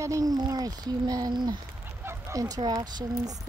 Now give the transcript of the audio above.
Getting more human interactions.